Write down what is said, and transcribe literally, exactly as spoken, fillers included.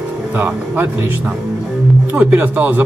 Так, отлично. Ну, теперь осталось.